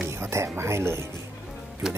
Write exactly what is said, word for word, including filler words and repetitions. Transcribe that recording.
นี่เขาแถมมาให้เลยนี่ อยู่ใน